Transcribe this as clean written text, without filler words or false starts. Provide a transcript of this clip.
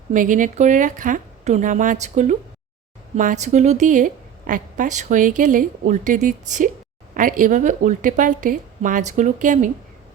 Marinate করে রাখা tuna মাছগুলো দিয়ে এক পাশ হয়ে গেলে উল্টে দিচ্ছি। আর এভাবে উল্টে পাল্টে মাছগুলোকে আমি